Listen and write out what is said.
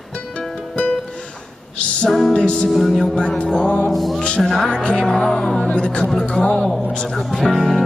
Sunday sitting on your back porch, and I came home with a couple of chords, and I played.